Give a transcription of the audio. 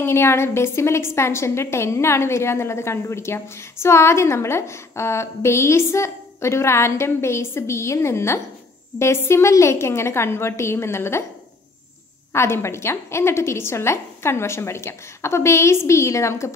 എങ്ങനെയാണ് ഡെസിമൽ എക്സ്പാൻഷന്റെ 10 ആണ് വരിക എന്നുള്ളത് കണ്ടുപിടിക്കുക. സോ ആദ്യം നമ്മൾ ബേസ് ഒരു റാൻഡം ബേസ് ബിയിൽ നിന്ന് ഡെസിമലിലേക്ക് എങ്ങനെ കൺവേർട്ട് ചെയ്യും എന്നുള്ളത് ആദ്യം പഠിക്കാം. എന്നിട്ട് തിരിച്ചുള്ള കൺവേർഷൻ പഠിക്കാം. അപ്പോൾ ബേസ് ബിയിൽ നമുക്ക്